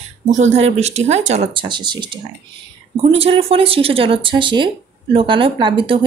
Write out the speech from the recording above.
মুষলধারে বৃষ্টি হয়, জলোচ্ছ্বাসের সৃষ্টি হয়। ঘূর্ণিঝড়ের ফলে সৃষ্ট জলোচ্ছ্বাসে লোকালয় প্লাবিত হয়ে।